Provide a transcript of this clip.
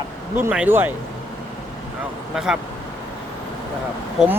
รุ่นใหม่ด้วย เอานะครับ ผม